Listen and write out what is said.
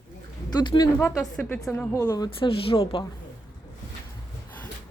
Тут мінвата сипеться на голову, це жопа.